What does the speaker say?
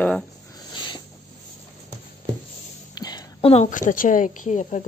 Унам киртачае ки япа.